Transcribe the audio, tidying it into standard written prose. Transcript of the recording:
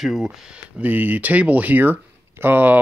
To the table here.